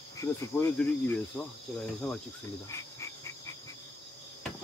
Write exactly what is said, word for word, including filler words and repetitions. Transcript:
그래서 보여드리기 위해서 제가 영상을 찍습니다.